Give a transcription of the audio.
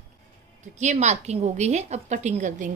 तो ये मार्किंग हो गई है, अब कटिंग कर देंगे।